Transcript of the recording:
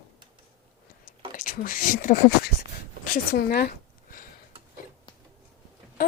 Czekajcie, może się trochę przesunę.